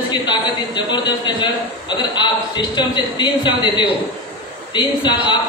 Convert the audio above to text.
की ताकत जबरदस्त है सर। अगर आप सिस्टम से 3 साल देते हो, 3 साल आप।